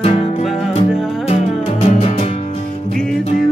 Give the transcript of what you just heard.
Bow down, give you.